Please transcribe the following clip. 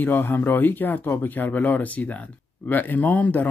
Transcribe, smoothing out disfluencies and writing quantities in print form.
را همراهی کرد تا به کربلا رسیدند و امام در.